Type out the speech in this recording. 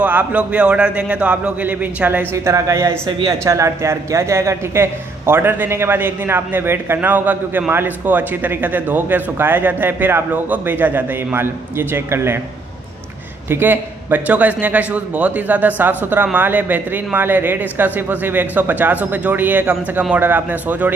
आप लोग भी ऑर्डर देंगे तो आप लोगों के लिए भी इंशाल्लाह इसी तरह का या इससे भी अच्छा लाट तैयार किया जाएगा, ठीक है। ऑर्डर देने के बाद एक दिन आपने वेट करना होगा क्योंकि माल इसको अच्छी तरीके से धो के सुखाया जाता है, फिर आप लोगों को भेजा जाता है ये माल। ये चेक कर लें, ठीक है। बच्चों का स्नीकर शूज़ बहुत ही ज़्यादा साफ़ सुथरा माल है, बेहतरीन माल है। रेट इसका सिर्फ और सिर्फ 150 रुपये जोड़ी है। कम से कम ऑर्डर आपने 100 जोड़ी।